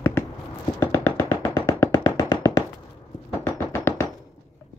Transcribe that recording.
(no speech)